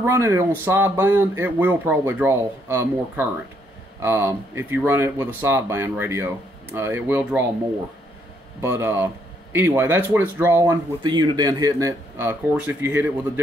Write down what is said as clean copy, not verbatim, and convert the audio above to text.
Running it on sideband, it will probably draw more current. If you run it with a sideband radio, it will draw more. But anyway, that's what it's drawing with the Uniden hitting it. Of course, if you hit it with a